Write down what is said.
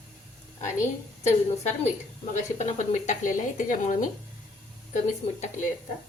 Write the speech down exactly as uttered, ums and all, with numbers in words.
आणि चवीनुसार मीठ. मगाशी पण आपण मीठ टाकलेलं आहे, त्याच्यामुळे मी कमीच मीठ टाकले आता.